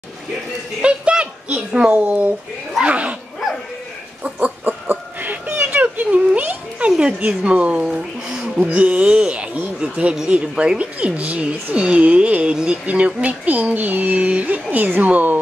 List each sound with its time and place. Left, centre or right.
0.8 s a child's voice: right
4.2 s a sound: right
6.9 s speech: centre
8.5 s speech: right